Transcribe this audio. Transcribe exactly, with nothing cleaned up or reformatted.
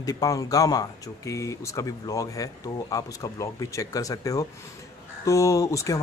दीपांगामा, जो कि उसका भी व्लॉग है, तो आप उसका व्लॉग भी चेक कर सकते हो। तो उसके।